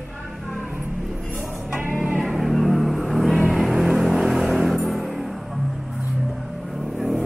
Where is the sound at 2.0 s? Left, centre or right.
Centre.